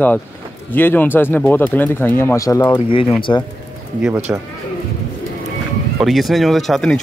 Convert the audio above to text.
साथ ये जो सा इसने बहुत अकलें दिखाई हैं माशाल्लाह। और ये जो सा है ये बच्चा, और इसने जो सा छत नहीं।